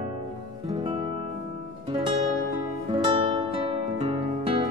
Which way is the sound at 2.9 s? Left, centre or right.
Centre.